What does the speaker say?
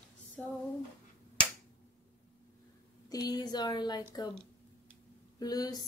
So these are like a blue.